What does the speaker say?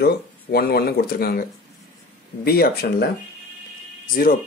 0 1 1 கொடுத்துருக்காங்க. பி ஆப்ஷனில் 0.